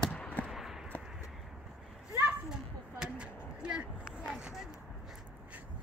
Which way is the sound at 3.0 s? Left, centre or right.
Right.